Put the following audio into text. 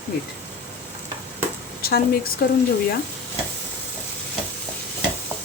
मीठ. छान मिक्स करून घेऊया.